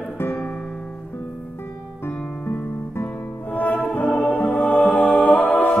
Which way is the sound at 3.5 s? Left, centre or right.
Left.